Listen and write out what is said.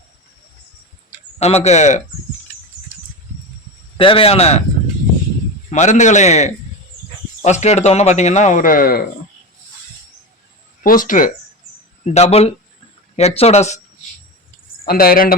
நமக்கு தேவையான மருந்துகளை ஃபஸ்ட்டு எடுத்தோம்னா பார்த்தீங்கன்னா ஒரு booster double exodus அந்த இரண்டு.